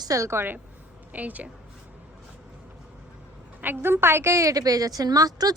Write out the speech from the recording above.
Sell করে। এই যে একদম পাইকারি রেটে পেয়ে যাচ্ছেন মাত্র।